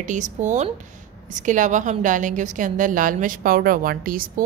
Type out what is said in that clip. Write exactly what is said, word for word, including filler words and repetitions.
Teaspoon. इसके अलावा हम डालेंगे उसके अंदर लाल मिर्च powder one teaspoon.